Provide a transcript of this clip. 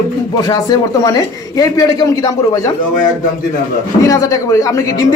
বসে আছে বর্তমানে। এই পেয়ারটা কেমন কি দাম পড়বে ভাইজান? এটা ভাই একদম 3000। 3000 টাকা পড়বে। আপনি কি ডিম?